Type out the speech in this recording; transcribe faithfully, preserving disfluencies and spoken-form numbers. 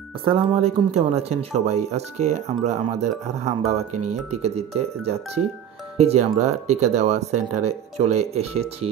আসসালামু আলাইকুম, কেমন আছেন সবাই? আজকে আমরা আমাদের আরহাম বাবাকে নিয়ে টিকা দিতে যাচ্ছি। এই যে আমরা টিকা দেওয়া সেন্টারে চলে এসেছি।